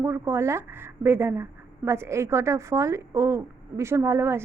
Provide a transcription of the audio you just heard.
কলা, বেদানা, বাস এই কটা ফল ও ভীষণ ভালোবাসে।